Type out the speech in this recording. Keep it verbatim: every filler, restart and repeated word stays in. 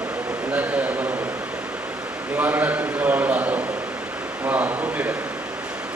ఇందాక మనం నివాళులు అర్పించిన వాళ్ళు అతను మా గ్రూప్ లీడర్.